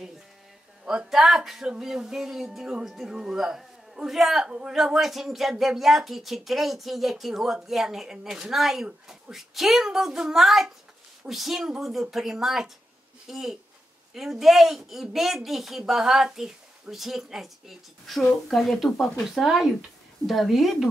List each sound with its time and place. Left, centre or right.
0.8 s speech: centre
4.5 s speech: centre
4.7 s speech: centre